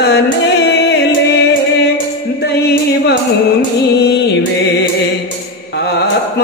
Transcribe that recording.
నేలే దైవము నీవే ఆత్మ.